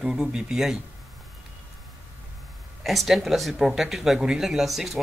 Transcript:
22 BPI. S10 Plus is protected by Gorilla Glass 6.